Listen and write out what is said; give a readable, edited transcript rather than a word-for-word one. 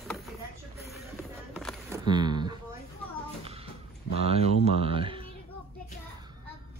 My, oh my.